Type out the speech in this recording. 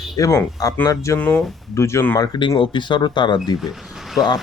এবং আপনার জন্য দুজন মার্কেটিং অফিসারও তারা দিবে। তো।